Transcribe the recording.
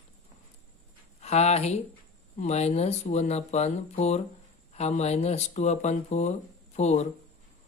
हा आहे -1/4, हा -2/4.